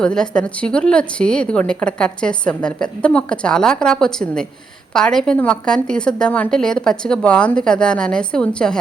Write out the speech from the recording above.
వదిలేస్తాను. చిగుర్లు వచ్చి ఇదిగోండి ఇక్కడ కట్ చేస్తాం. దాని పెద్ద మొక్క చాలా క్రాప్ వచ్చింది. పాడైపోయింది మొక్క అని తీసేద్దామా అంటే లేదు, పచ్చిగా బాగుంది కదా అని అనేసి ఉంచాం.